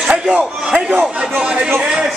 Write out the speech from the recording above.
Head up, head up, head up, head up.